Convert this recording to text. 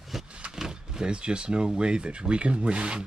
There's just no way that we can win.